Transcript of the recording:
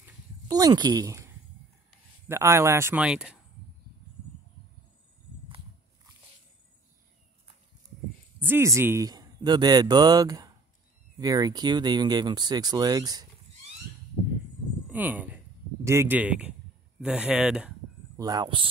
Blinky, the eyelash mite. ZZ, the bed bug. Very cute. They even gave him 6 legs. And Dig Dig, the head louse.